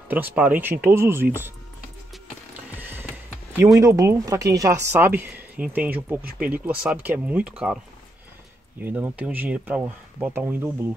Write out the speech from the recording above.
Transparente em todos os vidros. E o Window Blue, para quem já sabe, entende um pouco de película, sabe que é muito caro. E eu ainda não tenho dinheiro para botar um Window Blue.